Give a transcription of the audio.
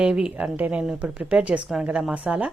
Gravy అంటే నేను ఇప్పుడు ప్రిపేర్ చేసుకున్నాను కదా మసాలా.